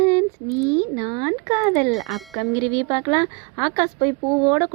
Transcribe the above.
நீ நான் காதல் அப்கமிங் ரிவ்யூ பார்க்கலாம். ஆகாஷ் போய் பூவோட.